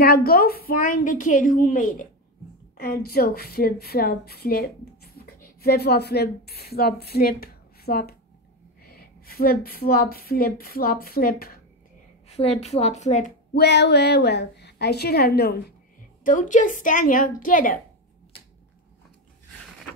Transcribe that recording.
Now go find the kid who made it. And so flip, flop, flip, flip, flop, flip, flop, flip, flop, flip, flop, flip, flop, flip, flip, flop, flip. Well, well, well, I should have known. Don't just stand here, get up.